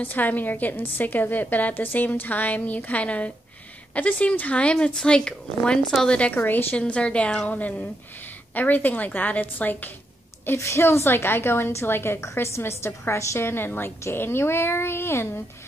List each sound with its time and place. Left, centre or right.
0.0 s a woman's voice: left
6.4 s speech: left
6.7 s a woman's voice: centre
10.4 s a woman's voice: left